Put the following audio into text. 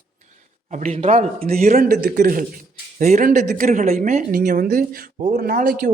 அப்படின்றால் இந்த இரண்டு திக்ருகளையுமே நீங்கள் வந்து ஒவ்வொரு நாளைக்கு.